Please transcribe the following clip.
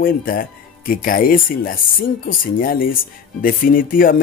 Cuenta que caes en las 5 señales, definitivamente.